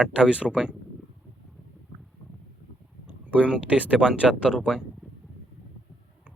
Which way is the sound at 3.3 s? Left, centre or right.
Centre.